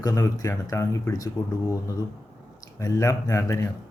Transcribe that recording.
വ്യക്തിയാണ്. താങ്ങി പിടിച്ച് കൊണ്ടുപോകുന്നതും എല്ലാം ഞാൻ തന്നെയാണ്.